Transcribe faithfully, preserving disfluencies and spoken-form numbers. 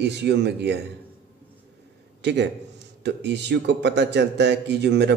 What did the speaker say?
ई सी you में गया है, ठीक है। तो ई सी यू को पता चलता है कि जो मेरा।